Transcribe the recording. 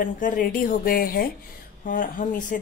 बनकर रेडी हो गए हैं और हम इसे।